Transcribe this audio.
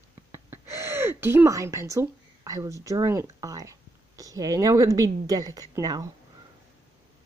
Do you mind, pencil? I was drawing an eye. Okay, now we're going to be delicate now.